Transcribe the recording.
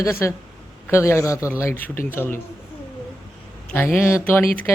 कसं कर एकदा, आता लाईट शूटिंग चालू आहे. आहे तो आणि काय.